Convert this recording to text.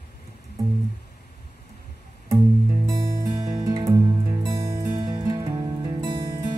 (no speech)